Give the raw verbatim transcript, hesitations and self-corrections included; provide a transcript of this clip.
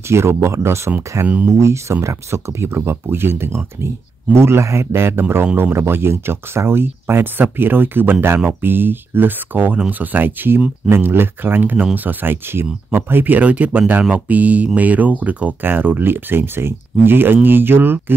ជារបស់ដ៏សំខាន់មួយសម្រាប់សុខភាពរបស់ពួកយើងទាំងអស់គ្នា។ មូលហេតុដែលតម្រងនោមរបស់យើងចុះខ្សោយ ប៉ែតសិបភាគរយ គឺបណ្ដាលមកពីលើសស្ករក្នុងសរសៃឈាម និងលើសខ្លាញ់ក្នុងសរសៃឈាម។ ម្ភៃភាគរយទៀតបណ្ដាលមកពីមេរោគឬក៏ការរលាកផ្សេងៗ។ និយាយឲ្យងាយយល់គឺ